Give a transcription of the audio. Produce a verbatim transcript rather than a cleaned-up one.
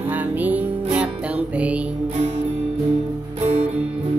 A minha também.